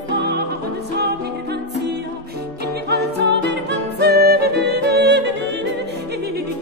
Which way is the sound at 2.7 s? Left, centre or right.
Right.